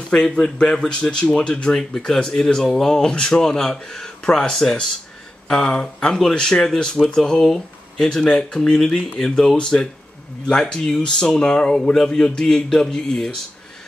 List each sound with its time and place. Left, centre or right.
0.1 s speech: left